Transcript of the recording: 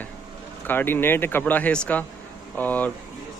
Cardy net कपड़ा है इसका और।